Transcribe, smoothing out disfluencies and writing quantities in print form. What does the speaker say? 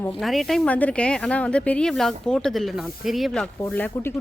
நிறைய டைம் வந்திருக்கேன். ஆனால் வந்து பெரிய விலாக் போட்டதில்லை. நான் பெரிய விலாக் போடல, குட்டி.